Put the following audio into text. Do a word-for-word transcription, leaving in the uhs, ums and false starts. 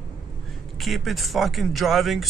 Keep it fucking driving.